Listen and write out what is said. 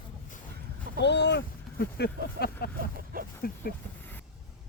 볼.